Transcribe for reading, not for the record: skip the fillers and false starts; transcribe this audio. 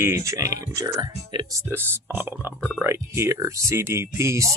Changer. It's this model number right here, CDPC